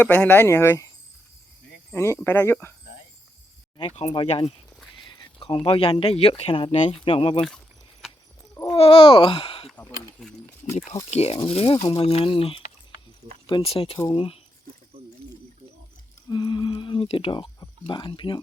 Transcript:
ไปทางใดนี่เฮ้ย อันนี้ไปได้อยู่ ไหนของบ่าวยัน ของบ่าวยันได้เยอะขนาดไหน พี่น้องมาเบิ่ง โอ้ ได้พอแกงอยู่เด้อของบ่าวยันนี่ เพิ่นใส่ถุง มีแต่ดอกแบบบานพี่น้อง